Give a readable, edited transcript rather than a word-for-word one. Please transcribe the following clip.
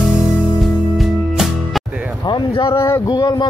हम जा रहे हैं गूगल।